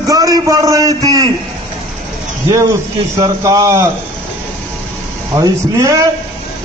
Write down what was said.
बेरोजगारी बढ़ रही थी, ये उसकी सरकार। और इसलिए।